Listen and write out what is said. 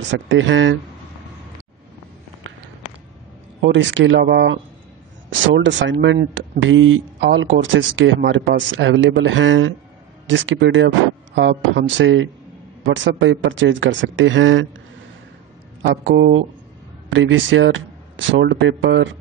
सकते हैं। और इसके अलावा सोल्ड असाइनमेंट भी ऑल कोर्सेज़ के हमारे पास अवेलेबल हैं, जिसकी PDF आप हमसे व्हाट्सएप पर परचेज कर सकते हैं। आपको previous year solved paper.